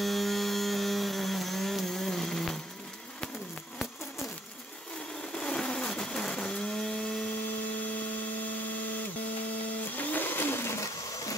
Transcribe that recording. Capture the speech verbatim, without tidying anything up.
(no speech)